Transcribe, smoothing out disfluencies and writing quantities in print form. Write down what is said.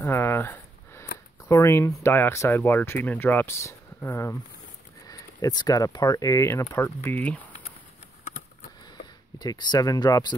Chlorine dioxide water treatment drops. It's got a part A and a part B. You take 7 drops of